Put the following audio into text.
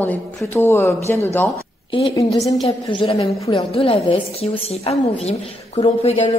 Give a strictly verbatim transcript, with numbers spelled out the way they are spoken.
On est plutôt bien dedans. Et une deuxième capuche de la même couleur de la veste qui est aussi amovible, que l'on peut également